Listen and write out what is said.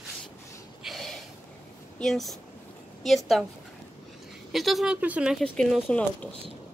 Y Stanford. Estos son los personajes que no son autos.